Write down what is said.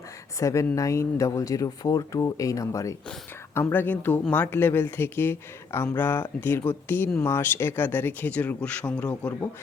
790042 এই নাম্বারে। আমরা কিন্তু মাঠ লেভেল থেকে আমরা দীর্ঘ 3 মাস একাধারে খেজুরের গুড় সংগ্রহ করব।